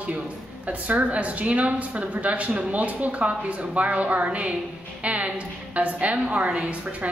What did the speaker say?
That serve as genomes for the production of multiple copies of viral RNA and as mRNAs for